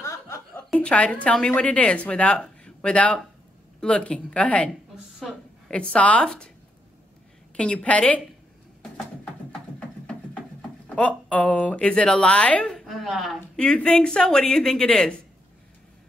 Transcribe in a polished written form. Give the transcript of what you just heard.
Try to tell me what it is without looking. Go ahead. It's soft. Can you pet it? Uh-oh. Is it alive? Alive. You think so? What do you think it is?